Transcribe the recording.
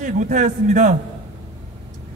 못하였습니다.